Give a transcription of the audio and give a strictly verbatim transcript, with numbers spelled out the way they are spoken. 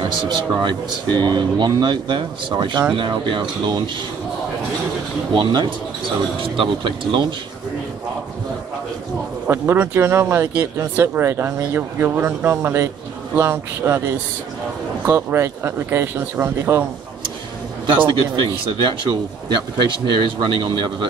I subscribe to OneNote there, so I should now be able to launch OneNote. So we just double click to launch. But wouldn't you normally keep them separate? I mean, you, you wouldn't normally launch uh, these corporate applications from the home. Home That's the good thing. So the actual the application here is running on the other.